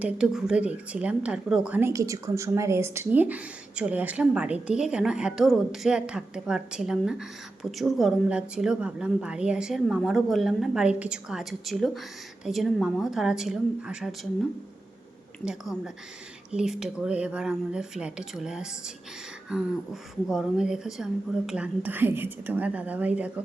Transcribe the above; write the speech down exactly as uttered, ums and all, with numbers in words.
একটু ঘুরে দেখছিলাম, তারপর ওখানে কিছুক্ষণ সময় রেস্ট নিয়ে চলে আসলাম বাড়ির দিকে, কেন এত রোদ্রে আর থাকতে পারছিলাম না, প্রচুর গরম লাগছিলো। ভাবলাম বাড়ি আসে, আর মামারও বললাম না বাড়ির কিছু কাজ হচ্ছিলো, তাই জন্য মামাও তাড়া ছিল আসার জন্য। দেখো আমরা লিফটে করে এবার আমাদের ফ্ল্যাটে চলে আসছি। উফ, গরমে দেখেছো আমি পুরো ক্লান্ত হয়ে গেছি। তোমার দাদাভাই দেখো।